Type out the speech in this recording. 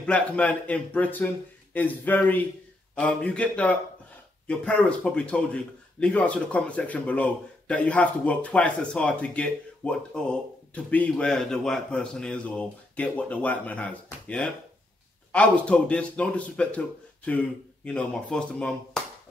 Black man in Britain is very, you get the, your parents probably told you, leave your answer in the comment section below, that you have to work twice as hard to get what, or to be where the white person is, or get what the white man has, yeah? I was told this, no disrespect to you know, my foster mum.